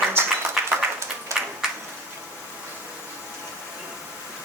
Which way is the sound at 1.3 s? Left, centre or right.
Right.